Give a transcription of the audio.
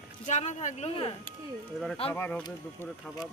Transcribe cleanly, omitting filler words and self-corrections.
জানা থাকলো। হ্যাঁ, এবারে খাবার হবে, দুপুরে খাবার।